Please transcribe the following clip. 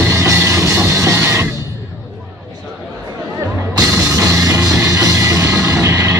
(no speech)